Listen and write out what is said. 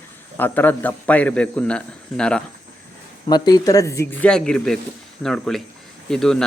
ಆ ಥರ ದಪ್ಪ ಇರಬೇಕು ನರ. ಮತ್ತು ಈ ಥರ ಜಿಗ್ಜ್ಯಾಗ್ ಇರಬೇಕು. ನೋಡ್ಕೊಳ್ಳಿ, ಇದು.